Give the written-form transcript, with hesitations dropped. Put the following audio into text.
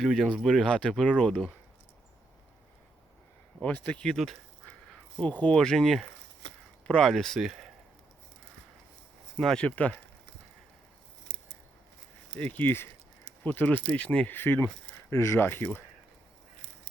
Людям зберігати природу. Ось такі тут ухожені праліси. Начебто якийсь футуристичний фільм жахів.